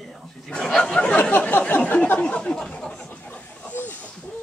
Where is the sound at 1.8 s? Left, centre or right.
Left.